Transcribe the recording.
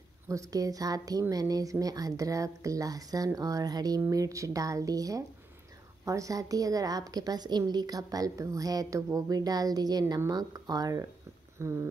उसके साथ ही मैंने इसमें अदरक, लहसुन और हरी मिर्च डाल दी है। और साथ ही अगर आपके पास इमली का पल्प है तो वो भी डाल दीजिए, नमक और।